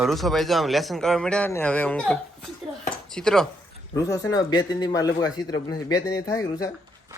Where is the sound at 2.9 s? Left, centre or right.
Centre.